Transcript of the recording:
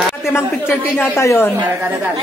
Ate Mang picture kinyata yon.